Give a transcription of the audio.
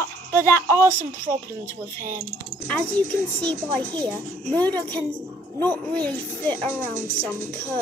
But there are some problems with him. As you can see by here, Murdock can not really fit around some curves.